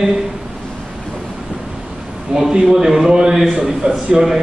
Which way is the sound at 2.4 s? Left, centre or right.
Centre.